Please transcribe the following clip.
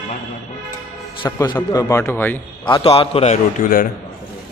सबको सबको बांटो भाई। आ तो रहा है रोटी उधर।